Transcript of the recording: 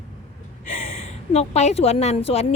นกไปสวนนั่นสวน